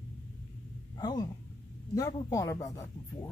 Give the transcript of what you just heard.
Oh, never thought about that before.